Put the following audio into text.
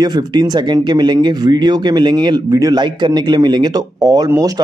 15 second के मिलेंगे, video के मिलेंगे, वीडियो लाइक करने के लिए मिलेंगे। तो ऑलमोस्ट।